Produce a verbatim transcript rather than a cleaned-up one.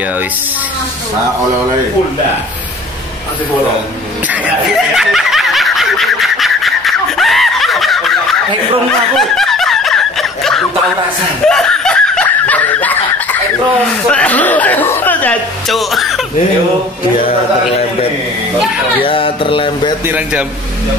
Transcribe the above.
Ya wis. Nah, oleh-oleh. Masih bolong. Hengkrong aku. Aku tahu rasa. Cuk. Dia terlembet. Dia terlembet. Pirang jam?